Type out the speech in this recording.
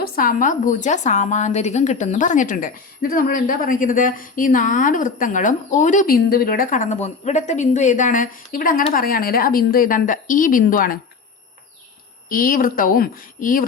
സമഭുജ സാമാന്തരികം കിട്ടുമെന്ന് പറഞ്ഞിട്ടുണ്ട്. എന്നിട്ട് നമ്മൾ എന്താ പറഞ്ഞിരിക്കുന്നത്? ഈ നാല് വൃത്തങ്ങളും ഒരു ബിന്ദുവിലൂടെ കടന്നു പോകുന്നു. ഇവിടുത്തെ ബിന്ദു ഏതാണ്? ഇവിടെ അങ്ങനെ പറയുകയാണെങ്കിൽ ആ ബിന്ദു ഏതാണ്? ഈ ബിന്ദുവാണ്. ഈ വൃത്തവും ഈ